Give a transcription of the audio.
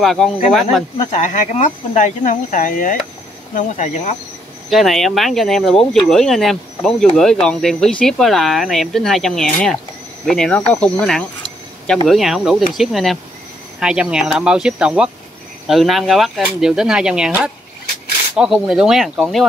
Bà con cô bác mình. Nó xài hai cái móc bên đây chứ nó không có xài ấy, nó không có xài dàn ốc. Cái này em bán cho anh em là 4,5 triệu nha anh em, 4,5 triệu, còn tiền phí ship đó là cái này em tính 200.000 ha. Vì này nó có khung nó nặng, 150.000 không đủ tiền ship nha anh em. 200.000 là em bao ship toàn quốc, từ Nam ra Bắc em đều tính 200.000 hết, có khung này luôn ha. Còn nếu